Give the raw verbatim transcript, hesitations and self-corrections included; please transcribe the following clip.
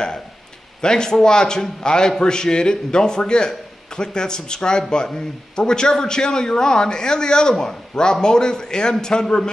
Thanks for watching. I appreciate it. And don't forget, click that subscribe button for whichever channel you're on and the other one, Rob Motive and Tundra.